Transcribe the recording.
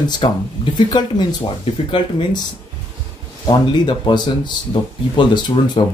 Come. Difficult means what? Difficult means only the persons, the people, the students who have